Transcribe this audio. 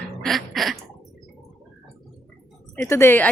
Ito de.